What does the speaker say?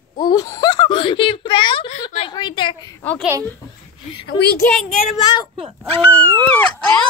Ooh, he fell like right there. Okay. We can't get him out.